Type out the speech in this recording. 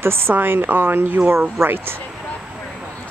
The sign on your right.